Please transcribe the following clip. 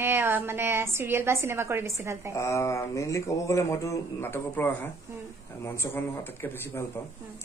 মানে চিৰিয়েল বা চিনেমা কৰি বেছি ভাল পায়? মেইনলি ক'ব গ'লে মইতো নাটকৰ পৰা অহা, মঞ্চখন আটাইতকৈ বেছি ভাল পাওঁ।